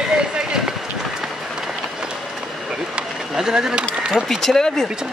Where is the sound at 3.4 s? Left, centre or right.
Centre.